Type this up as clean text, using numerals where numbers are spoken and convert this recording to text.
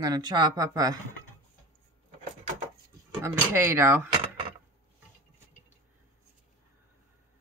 I'm going to chop up a potato.